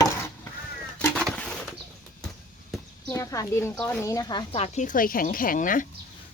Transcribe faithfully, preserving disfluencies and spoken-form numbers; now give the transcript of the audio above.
เนี่ยค่ะ ดินก้อนนี้นะคะ จากที่เคยแข็งๆนะ